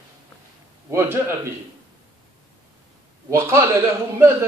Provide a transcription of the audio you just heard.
وجاء به وقال لهم: ماذا؟